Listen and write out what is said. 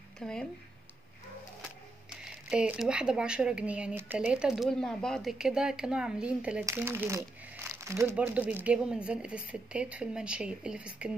تمام. الواحدة ب10 جنيه، يعني التلاتة دول مع بعض كده كانوا عاملين 30 جنيه. دول برضو بيتجابوا من زنقة الستات في المنشية اللي في اسكندرية.